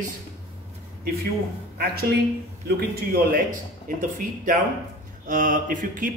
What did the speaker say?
If you actually look into your legs, in the feet down, if you keep